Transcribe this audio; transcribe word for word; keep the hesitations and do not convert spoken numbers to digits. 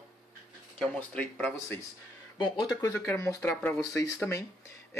Que eu mostrei pra vocês. Bom, outra coisa que eu quero mostrar pra vocês também.